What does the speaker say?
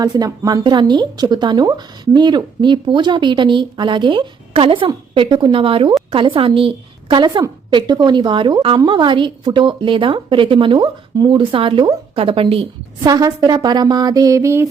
మంత్రాన్ని చెబుతాను. మీరు మీ పూజా పీటని అలాగే కలసం పెట్టుకున్నవారు కలసాన్ని, కలసం పెట్టుకోని వారు అమ్మవారి ఫోటో లేదా ప్రతిమను 3 సార్లు కదపండి. సహస్ర పరమాదేవి.